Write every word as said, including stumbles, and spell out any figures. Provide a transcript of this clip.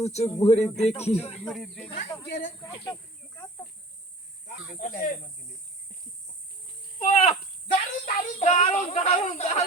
চোখ ভরে দেখি। দারুণ দারুণ দারুণ দারুণ।